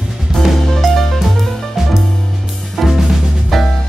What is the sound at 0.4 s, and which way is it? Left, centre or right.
Music, left.